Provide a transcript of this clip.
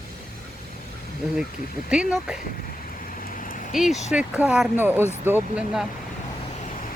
Великий будинок і шикарно оздоблена.